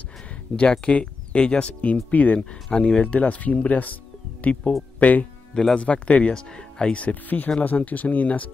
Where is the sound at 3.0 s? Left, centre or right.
Left.